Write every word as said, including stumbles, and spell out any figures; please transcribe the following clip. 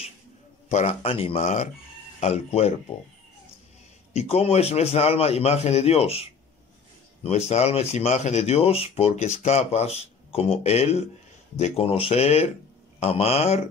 Para animar al cuerpo. ¿Y cómo es nuestra alma imagen de Dios? Nuestra alma es imagen de Dios porque es capaz, como Él, de conocer, amar.